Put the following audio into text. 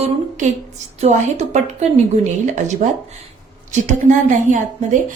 करून केक जो आहे तो पटकन निघून येईल, अजिबात चिटकणार नाही आतमध्ये.